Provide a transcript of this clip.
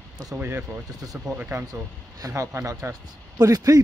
That's all we're here for, just to support the council and help hand out tests. But if people